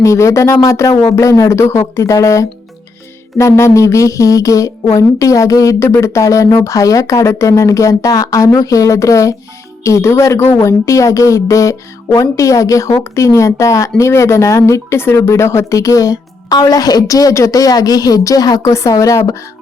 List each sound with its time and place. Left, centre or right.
0.0 s a woman's voice: left